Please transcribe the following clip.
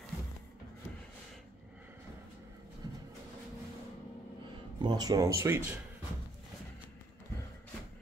Master and ensuite.